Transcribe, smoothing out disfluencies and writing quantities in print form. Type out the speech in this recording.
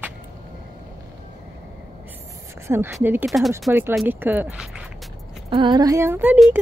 Ke sana. Jadi kita harus balik lagi ke arah yang tadi, ke